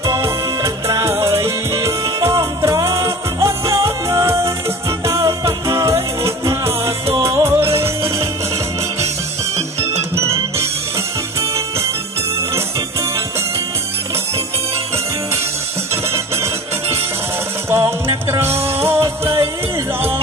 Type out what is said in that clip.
បងប្រឹងត្រើយបងក្រអូនប្រងើយដើរប៉ះហើយអូនថាសូរី បងអ្នកក្រស្រីល្អ។